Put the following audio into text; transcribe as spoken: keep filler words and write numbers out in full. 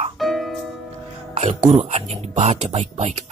Al-Quran yang dibaca baik-baik.